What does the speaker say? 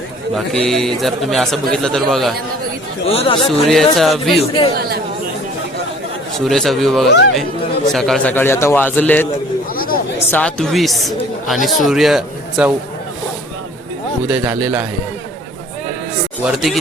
बाकी जर तुम्ही असं बघितलं तर बघा सूर्याचा व्ह्यू, सूर्याचा व्ह्यू बघा तुम्ही. सकाळ सकाळी आता वाजलेत 7:20 आणि सूर्याचा उदय झालेला आहे वरती.